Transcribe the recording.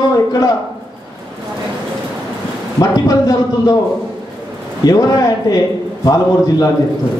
ఎక్కడ మట్టి పని జరుగుతుందో ఎవరా అంటే పాలమూరు జిల్లా అని చెప్తారు.